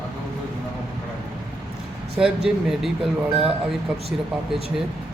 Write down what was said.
અગાઉ કોઈ ગુનામાં પકડાયેલો? સાહેબ, જે મેડિકલવાળા આવી કફ સિરપ આપે છે.